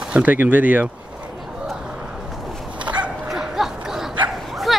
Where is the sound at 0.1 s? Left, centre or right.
Right.